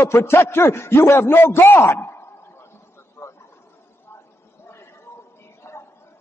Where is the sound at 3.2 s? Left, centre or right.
Left.